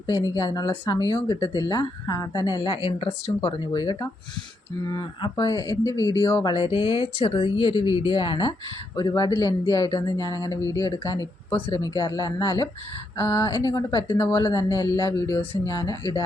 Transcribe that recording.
ഇപ്പോൾ എനിക്ക് അതിനുള്ള സമയവും കിട്ടത്തില്ല, തന്നെയല്ല ഇൻട്രസ്റ്റും കുറഞ്ഞു പോയി കേട്ടോ. അപ്പോൾ എന്റെ വീഡിയോ വളരെ ചെറിയൊരു വീഡിയോ ആണ്. ഒരുപാട് ലെങ്തി ആയിട്ടൊന്നും ഞാനങ്ങനെ വീഡിയോ എടുക്കാൻ ഇപ്പോൾ ശ്രമിക്കാറില്ല. എന്നാലും എന്നെക്കൊണ്ട് പറ്റുന്ന പോലെ തന്നെ എല്ലാ വീഡിയോസും ഞാൻ.